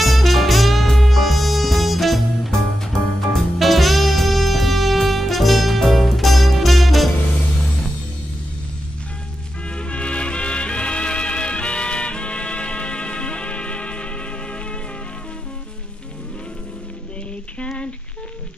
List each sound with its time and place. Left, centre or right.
0.0 s music: centre
9.7 s music: left
17.6 s a sound: left